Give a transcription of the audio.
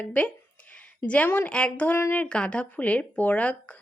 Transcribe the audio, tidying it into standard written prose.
যেমন এক ধরনের গাঁদা ফুলের পরাগ।